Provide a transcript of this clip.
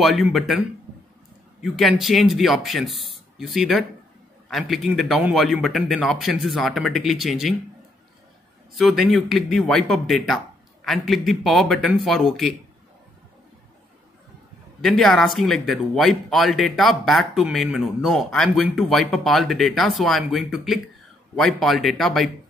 Volume button, you can change the options. You see that I'm clicking the down volume button, then options is automatically changing. So then you click the wipe up data and click the power button for OK. Then they are asking like that, wipe all data back to main menu. No, I'm going to wipe up all the data. So I'm going to click wipe all data by